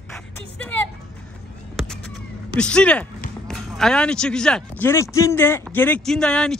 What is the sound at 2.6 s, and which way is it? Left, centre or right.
Speech, centre.